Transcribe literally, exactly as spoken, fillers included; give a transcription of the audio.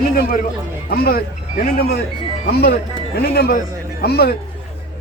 എണ്ണൂറ്റമ്പത് രൂപ, അമ്പത്, എണ്ണൂറ്റമ്പത്, അമ്പത്, എണ്ണൂറ്റമ്പത്, അമ്പത്.